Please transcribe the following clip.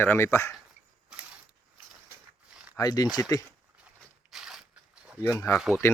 Marami pa. High density. Yun, hakutin.